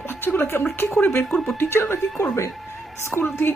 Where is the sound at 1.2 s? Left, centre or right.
Centre.